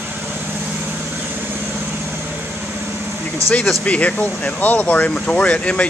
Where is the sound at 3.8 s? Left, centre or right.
Left.